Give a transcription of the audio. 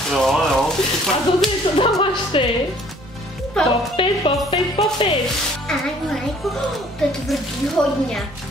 Jo. A co tam máš ty? Pop it, pop it, pop it. I like, to je tvrdý hodně.